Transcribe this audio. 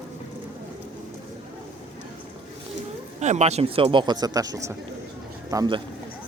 Ну, і бачимо з цього боку, це те, що це там, де.